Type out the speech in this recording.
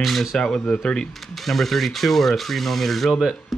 This out with the number 32 or a 3mm drill bit.